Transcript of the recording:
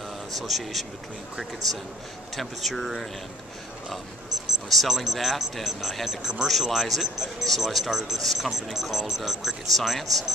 Association between crickets and temperature, and I was selling that, and I had to commercialize it, so I started this company called Cricket Science.